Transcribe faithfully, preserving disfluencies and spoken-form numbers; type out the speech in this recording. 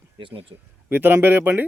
వేసుకోవచ్చు. విత్తనం పేరు చెప్పండి.